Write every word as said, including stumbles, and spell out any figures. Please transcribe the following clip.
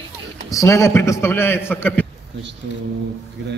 Слово предоставляется капитану. Так что, когда